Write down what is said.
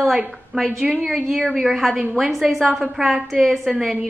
Like my junior year, we were having Wednesdays off of practice, and then, you